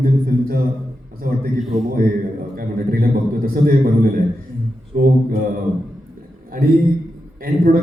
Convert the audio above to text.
Indian फिल्मचा असं वाटतं की प्रोमो हे काय म्हणतात, ट्रेलर बघतोय तसं ते बनवलेलं आहे. सो आणि एंड प्रोडक्ट.